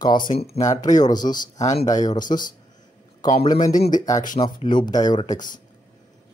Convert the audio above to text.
causing natriuresis and diuresis, complementing the action of loop diuretics.